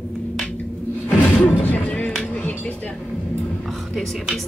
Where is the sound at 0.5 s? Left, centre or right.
Left.